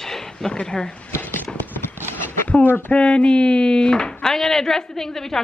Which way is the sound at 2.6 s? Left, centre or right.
Left.